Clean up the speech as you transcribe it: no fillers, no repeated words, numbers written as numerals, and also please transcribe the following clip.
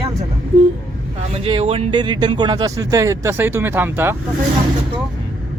आमचं काम. हा, म्हणजे one day return कोणाचं असेल तर तसंही तुम्ही थांबता? तसंही सांगू शकतो.